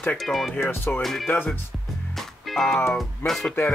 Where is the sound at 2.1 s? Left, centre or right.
Centre.